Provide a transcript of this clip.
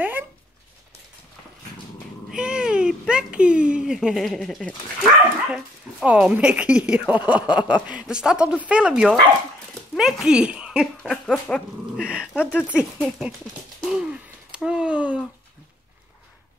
Hey, Becky. Oh, Mickey. Dat staat op de film, joh. Mickey. Wat doet hij? Oh.